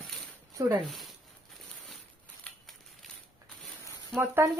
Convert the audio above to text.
చూడండి, మొత్తానికి.